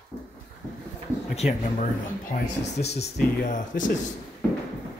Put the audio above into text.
I can't remember the appliances. This is.